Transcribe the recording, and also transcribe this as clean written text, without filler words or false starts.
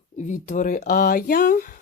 Відтвори. А я.